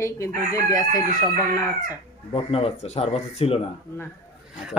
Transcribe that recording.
কিন্তু যে আছে সব বকনা বাচ্চা। বকনা বাচ্চা, ষাঁড় বাচ্চা ছিল না? না। আচ্ছা।